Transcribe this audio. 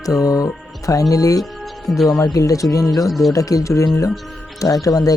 তো ফাইনালি কিন্তু আমার কিলটা চুরিয়ে নিল, দুটা কিল চুরিয়ে নিল। তো আরেকটা বান্দা।